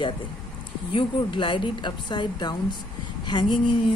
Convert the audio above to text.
You could glide it upside down, hanging in.